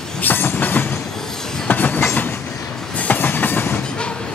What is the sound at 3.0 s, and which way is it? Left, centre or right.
Train, left.